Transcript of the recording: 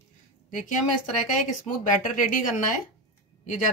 देखिए, हमें इस तरह का एक smooth batter ready करना है। ये ज़्यादा